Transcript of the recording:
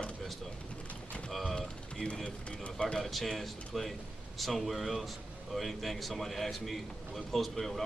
The best of them. Even if, you know, if I got a chance to play somewhere else or anything, and somebody asks me what post player would I